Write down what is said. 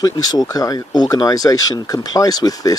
Witness Organization complies with this.